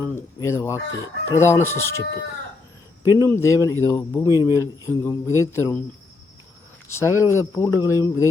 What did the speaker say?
வேத வாக்கு பிரதான சிருஷ்டிப்பு. பின்னும் தேவன், இதோ பூமியின் மேல் எங்கும் விதை தரும் சகலவித பூண்டுகளையும் விதை.